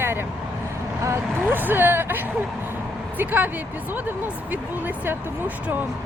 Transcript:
Дуже цікаві епізоди в нас відбулися, тому що.